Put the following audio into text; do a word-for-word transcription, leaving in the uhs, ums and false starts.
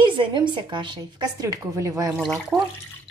Теперь займемся кашей. В кастрюльку выливаю молоко.